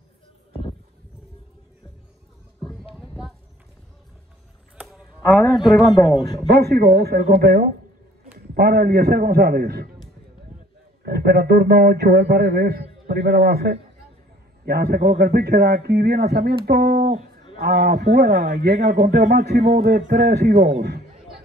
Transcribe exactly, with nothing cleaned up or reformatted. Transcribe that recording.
Adentro y van dos. Dos y dos el conteo para Eliezer González. Espera turno Joel Paredes, primera base. Ya se coloca el pitcher. Aquí viene lanzamiento afuera. Llega al conteo máximo de tres y dos.